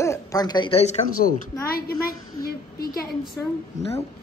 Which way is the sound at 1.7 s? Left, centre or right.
Left.